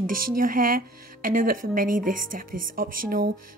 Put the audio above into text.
Condition your hair. I know that for many this step is optional,